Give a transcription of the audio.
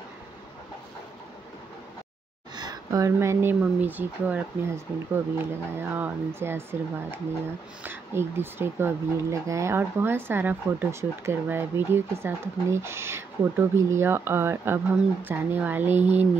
और मैंने मम्मी जी को और अपने हस्बैंड को अबीर लगाया और उनसे आशीर्वाद लिया, एक दूसरे को अबीर लगाया और बहुत सारा फ़ोटो शूट करवाया। वीडियो के साथ हमने फ़ोटो भी लिया। और अब हम जाने वाले हैं।